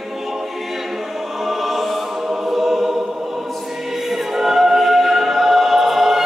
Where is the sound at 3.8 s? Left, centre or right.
Centre.